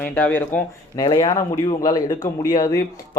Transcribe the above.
மைண்டாகவே இருக்கும். நிலையான முடிவு உங்களால் எடுக்க முடியாது.